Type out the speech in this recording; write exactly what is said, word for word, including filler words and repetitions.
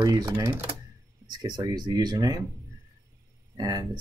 Username. In this case, I'll use the username and